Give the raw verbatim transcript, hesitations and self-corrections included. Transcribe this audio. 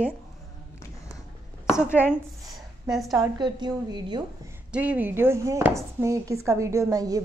So friends, मैं start करती हूँ वीडियो। जो ये वीडियो है इसमें किसका वीडियो मैं ये।